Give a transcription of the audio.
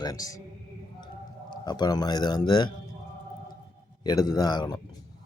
Friends. அப்போ நம்ம இதை வந்து எடுத்து தான் ஆகணும்.